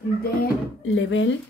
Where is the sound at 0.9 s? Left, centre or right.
Left.